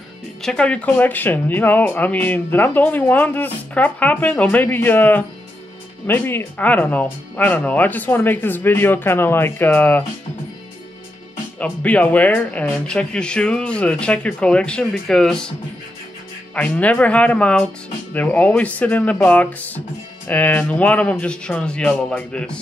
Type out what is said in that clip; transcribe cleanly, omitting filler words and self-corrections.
Check out your collection. You know, I mean, did I'm the only one this crap happened? Or maybe, I don't know. I don't know. I just want to make this video kind of like, be aware and check your shoes, check your collection, because I never had them out. They were always sitting in the box, and one of them just turns yellow like this.